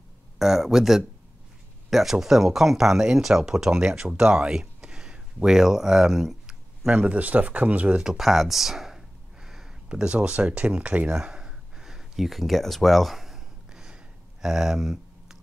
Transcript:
With the actual thermal compound that Intel put on the actual die, we'll remember the stuff comes with little pads, but there's also TIM cleaner you can get as well.